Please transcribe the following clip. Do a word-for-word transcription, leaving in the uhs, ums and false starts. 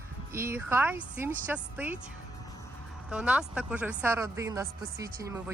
І хай всім щастить. То у нас також вся родина з посвідченнями.